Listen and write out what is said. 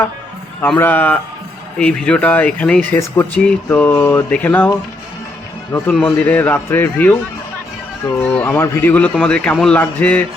আমরা এই ভিডিওটা এখানেই শেষ করছি। তো দেখে নাও নতুন মন্দিরের রাত্রের ভিউ। তো আমার ভিডিওগুলো তোমাদের কেমন লাগছে?